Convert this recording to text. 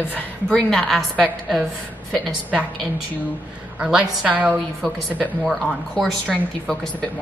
Bring that aspect of fitness back into our lifestyle. You focus a bit more on core strength, you focus a bit more